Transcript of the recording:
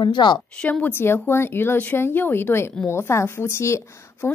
照，宣布结婚，娱乐圈又一对模范夫妻。冯。